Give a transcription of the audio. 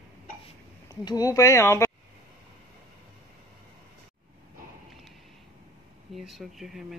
धूप है यहाँ पर। ये इस वक्त जो है मैं।